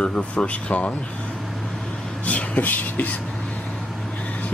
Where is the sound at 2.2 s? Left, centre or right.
Left.